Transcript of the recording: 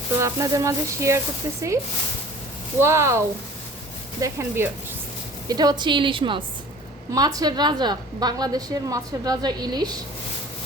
তো আপনাদের মাঝে শেয়ার করতেছি। ওয়াও, দেখেন ভিউয়ার্স, এটা হচ্ছে ইলিশ মাছ, মাছের রাজা, বাংলাদেশের মাছের রাজা ইলিশ।